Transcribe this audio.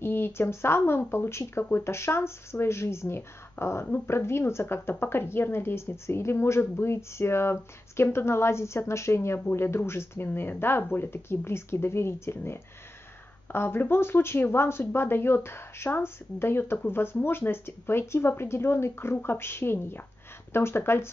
И тем самым получить какой-то шанс в своей жизни, ну, продвинуться как-то по карьерной лестнице или, может быть, с кем-то наладить отношения более дружественные, да, более такие близкие, доверительные. В любом случае вам судьба дает шанс, дает такую возможность войти в определенный круг общения, потому что кольцо